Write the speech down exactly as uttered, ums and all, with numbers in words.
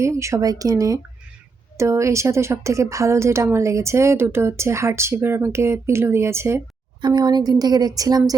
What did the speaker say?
সবাই কেনে। তো এর সাথে সব থেকে ভালো যেটা আমার লেগেছে, দুটো হচ্ছে হার্ট শেপের আমাকে পিলো দিয়েছে। আমি অনেক দিন থেকে দেখছিলাম যে।